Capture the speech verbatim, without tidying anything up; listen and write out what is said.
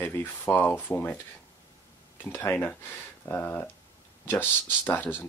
A V file format container uh, just stutters and